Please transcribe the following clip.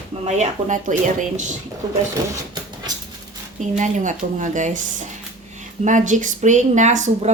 Mamaya ako na ito i-arrange. Ito guys, oh. Tingnan nyo nga ito mga guys. Magic spring na sobra.